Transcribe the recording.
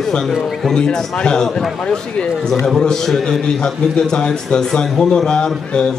Who needs help. Also Herr Vörös Gergely hat mitgeteilt, dass sein Honorar